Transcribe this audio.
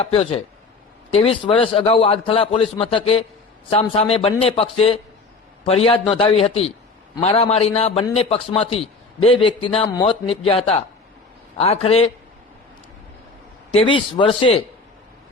આપ્યો છે. 23 વર્ષ અગાઉ આગથળા પોલીસ મથકે સામસામે બંને પક્ષે ફરિયાદ નોંધાવી હતી. મારામારીના બંને પક્ષમાંથી બે વ્યક્તિના મોત નીપજ્યા હતા. આખરે 23 વર્ષે.